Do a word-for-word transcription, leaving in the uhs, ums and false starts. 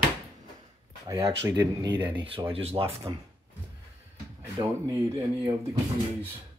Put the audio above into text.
I actually didn't need any, so I just left them. I don't need any of the keys.